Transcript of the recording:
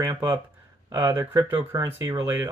Ramp up their cryptocurrency related